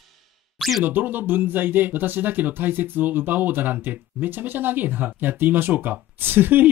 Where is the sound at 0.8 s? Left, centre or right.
Right.